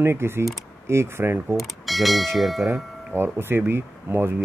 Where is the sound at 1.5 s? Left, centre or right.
Centre.